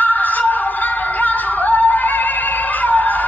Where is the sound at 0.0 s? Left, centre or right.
Left.